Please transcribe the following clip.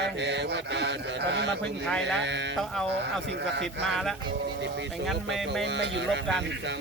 ง ตอนนี้มาพึ่งไทยแล้ว ต้องเอาสิ่งศักดิ์สิทธิ์มาแล้ว ไม่งั้นไม่หยุดรบกัน